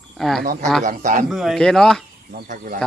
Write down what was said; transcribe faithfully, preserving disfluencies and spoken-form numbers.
อ่า นอนพักอยู่หลังศาล โอเคเนาะ นอนพักอยู่หลัง